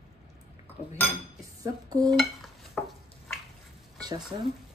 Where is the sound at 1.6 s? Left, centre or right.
Centre.